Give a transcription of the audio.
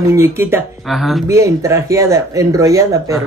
Muñequita, bien trajeada, enrollada, pero.